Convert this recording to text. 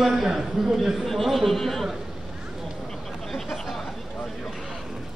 Toujours bien sûr dans l'ordre du.